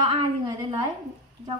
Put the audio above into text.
Cho ai thì người đấy lấy. Cho.